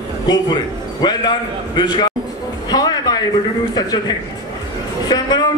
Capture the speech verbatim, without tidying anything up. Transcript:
Go for it. Well done, Rishka. How am I able to do such a thing? So I'm gonna.